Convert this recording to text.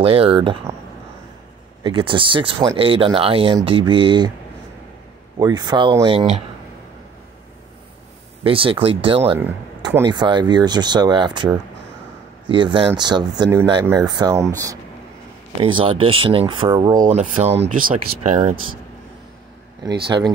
Laird. It gets a 6.8 on the IMDb. We're following basically Dylan 25 years or so after the events of the New Nightmare films. And he's auditioning for a role in a film just like his parents. And he's having